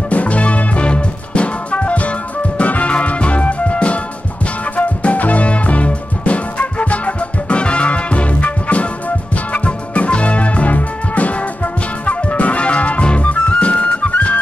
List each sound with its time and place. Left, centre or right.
0.1 s music: left